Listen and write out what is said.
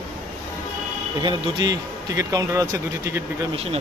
এখানে দুটি ticket counter আছে, দুটি টিকিট বিক্রয় মেশিন।